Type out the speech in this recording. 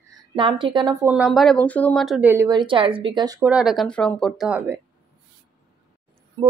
নাম, ঠিকানা, phone number এবং শুধুমাত্র ডেলিভারি চার্জ বিকাশ করে অর্ডার কনফার্ম করতে হবে।